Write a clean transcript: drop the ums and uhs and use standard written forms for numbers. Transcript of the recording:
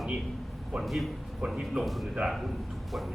นี่คนที่ลงทุนในตลาดหุ้นทุกคน